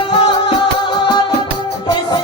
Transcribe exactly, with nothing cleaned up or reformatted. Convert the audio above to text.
ঘর।